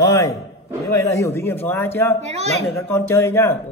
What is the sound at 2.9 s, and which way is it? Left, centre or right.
Speech, centre.